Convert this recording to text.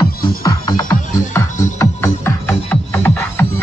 (no speech)